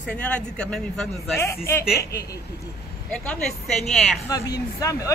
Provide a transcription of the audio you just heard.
Seigneur a dit quand même il va nous assister. Et comme le Seigneur.